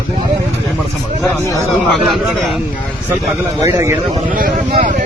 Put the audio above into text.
ಸ್ವಲ್ಪ.